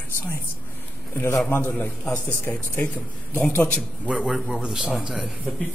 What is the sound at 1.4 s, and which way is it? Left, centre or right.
Speech, left.